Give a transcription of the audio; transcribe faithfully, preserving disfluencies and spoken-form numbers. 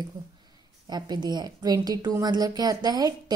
देखो यहाँ पे दिया है ट्वेंटी टू मतलब क्या होता है?